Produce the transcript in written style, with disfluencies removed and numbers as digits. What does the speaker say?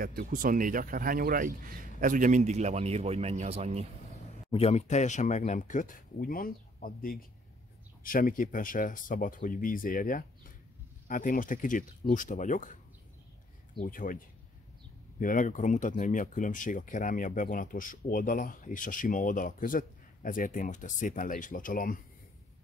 24 akárhány óráig. Ez ugye mindig le van írva, hogy mennyi az annyi. Ugye amíg teljesen meg nem köt, úgymond, addig semmiképpen se szabad, hogy víz érje. Hát én most egy kicsit lusta vagyok, úgyhogy mivel meg akarom mutatni, hogy mi a különbség a kerámia bevonatos oldala és a sima oldala között, ezért én most ezt szépen le is locsolom.